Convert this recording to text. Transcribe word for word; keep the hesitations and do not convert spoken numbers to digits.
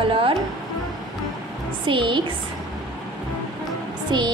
Color six six.